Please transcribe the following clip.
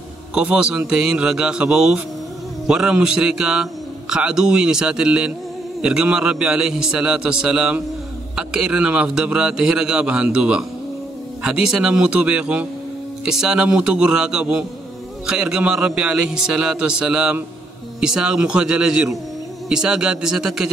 Qofa osoo hin tahin ragaa kaba'uuf warra mushrikaa ka aduwwiin isaatilleen ergamaan Rabbi alayhi salaatu wassalaam akka irra namaaf dabraa tahe ragaa bahan duuba. Hadiisa namuutu beeku, qissaa namuutu gurraa qabu, ka ergamaan Rabbi alayhi salaatu wassalaam isaa muka jala jiru, isaa gaaddisa takka.